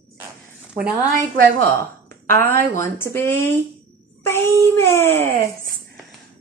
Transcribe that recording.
When I grow up, I want to be famous.